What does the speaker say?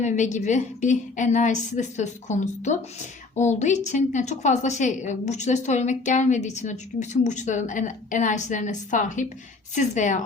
Gibi bir enerjisi de söz konusu olduğu için, yani çok fazla şey burçları söylemek gelmediği için, çünkü bütün burçların enerjilerine sahip siz veya.